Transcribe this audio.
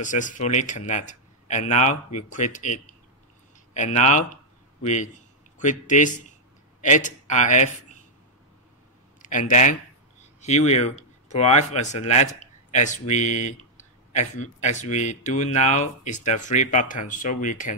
Successfully connect, and now we quit it. And now we quit this HateRF, and then he will provide a select as we do now is the free button, so we can